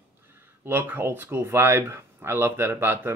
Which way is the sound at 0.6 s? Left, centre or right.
Right.